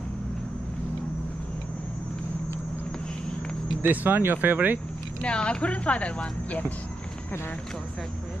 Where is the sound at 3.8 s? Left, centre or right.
Right.